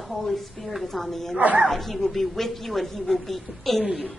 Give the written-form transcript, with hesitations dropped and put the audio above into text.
Holy Spirit is on the inside. He will be with you and he will be in you.